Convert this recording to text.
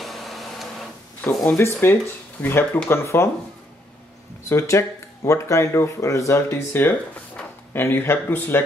So on this page we have to confirm. So check what kind of result is here, and you have to select.